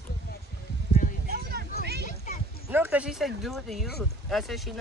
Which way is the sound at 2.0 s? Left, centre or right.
Left.